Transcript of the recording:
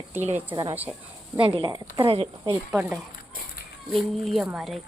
ചട്ടിയിൽ വെച്ചതാണ്. പക്ഷേ ഇതുണ്ടില്ല എത്ര വലിപ്പമുണ്ട്, വലിയ മരം.